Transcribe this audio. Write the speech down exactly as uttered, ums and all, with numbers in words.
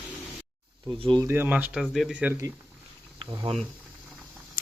তো জোল দিয়ে মাছ টাছ দিয়ে দিছি আর কি। এখন।